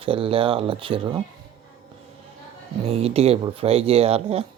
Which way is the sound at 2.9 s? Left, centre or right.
Right.